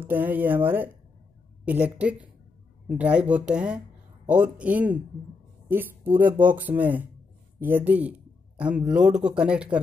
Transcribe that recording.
होते हैं, ये हमारे इलेक्ट्रिक ड्राइव होते हैं। और इस पूरे बॉक्स में यदि हम लोड को कनेक्ट कर।